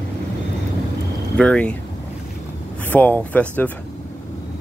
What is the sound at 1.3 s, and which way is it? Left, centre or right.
Speech, centre.